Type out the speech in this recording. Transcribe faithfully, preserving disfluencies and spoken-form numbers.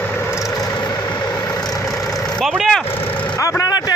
बाबड़िया अपना।